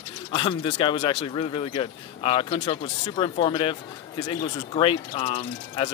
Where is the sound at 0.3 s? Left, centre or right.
Centre.